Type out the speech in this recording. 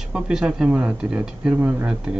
Superficial femoral artery와 deep femoral artery.